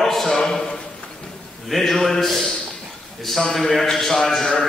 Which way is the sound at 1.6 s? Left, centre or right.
Centre.